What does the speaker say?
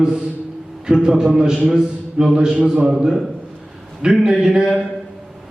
Kürt vatandaşımız, yoldaşımız vardı. Dün de yine.